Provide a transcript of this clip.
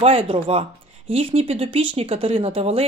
Дрова. Їхні підопічні Катерина та Валерій.